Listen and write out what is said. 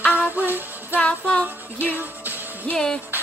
I would die for you, yeah.